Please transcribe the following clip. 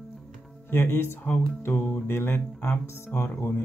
Here is how to delete apps or